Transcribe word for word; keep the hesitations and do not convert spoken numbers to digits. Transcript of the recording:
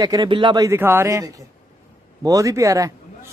Check करें, बिल्ला भाई दिखा रहे हैं, बहुत ही प्यारा है।